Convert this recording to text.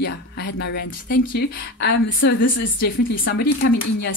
Yeah, I had my rant. Thank you. So this is definitely somebody coming in here.